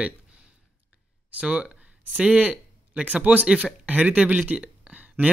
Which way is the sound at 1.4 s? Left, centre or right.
Centre.